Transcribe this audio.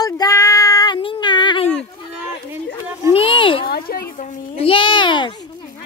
Done. นี่ไง นี่ อ๋อเชือกอยู่ตรงนี้ Yes.